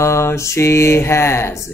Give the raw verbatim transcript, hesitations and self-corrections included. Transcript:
She has.